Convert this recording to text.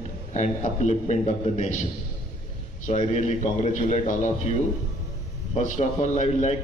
And upliftment of the nation. So I really congratulate all of you. First of all, I would like